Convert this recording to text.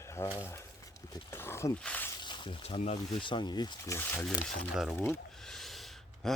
이렇게 큰 잔나비 결상이 달려 있습니다, 여러분.